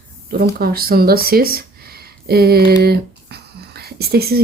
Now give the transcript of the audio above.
Durum karşısında siz isteksiz.